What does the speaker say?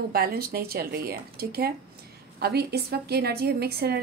वो बैलेंस नहीं चल रही है, ठीक है। अभी इस वक्त की एनर्जी है मिक्स एनर्जी।